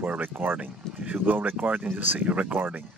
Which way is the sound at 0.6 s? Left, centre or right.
Right.